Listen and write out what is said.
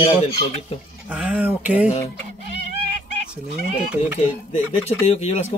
Era del pollito. Ah, ok. Ajá. Excelente. Te digo que, de hecho, te digo que yo las compro.